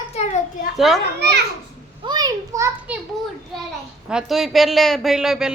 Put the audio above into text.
જો. હા, તુંય પહેલે, ભઈલો પહેલે.